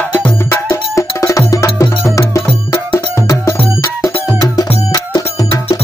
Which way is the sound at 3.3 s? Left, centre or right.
Left.